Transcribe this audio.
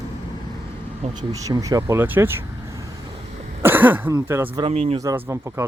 Oczywiście musiała polecieć. Teraz w ramieniu zaraz Wam pokażę.